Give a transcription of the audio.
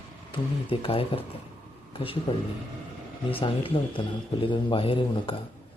तुम्ही इथे काय करताय? कशी पडली? मी सांगितलं होतं ना, खोलीतून बाहेर येऊ नका.